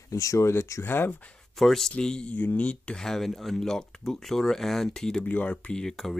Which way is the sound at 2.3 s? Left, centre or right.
Left.